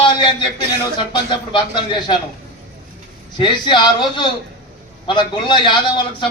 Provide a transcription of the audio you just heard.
అని చెప్పి నేను సర్పంచ్ అప్పుడు వాగ్దానం చేశాను. చేసి ఆ రోజు మన గొల్ల యాదవులకు.